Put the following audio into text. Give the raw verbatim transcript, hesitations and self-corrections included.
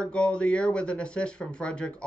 Goal of the year with an assist from Frederick.